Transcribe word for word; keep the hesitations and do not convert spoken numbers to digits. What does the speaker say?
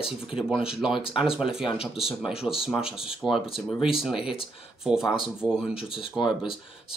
See if we can hit one hundred likes, and as well, if you haven't dropped a sub, make sure to smash that subscribe button. We recently hit four thousand four hundred subscribers, so.